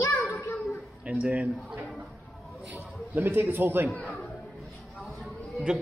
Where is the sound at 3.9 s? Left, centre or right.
Left.